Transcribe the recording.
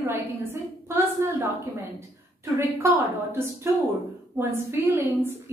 Writing is a personal document to record or to store one's feelings,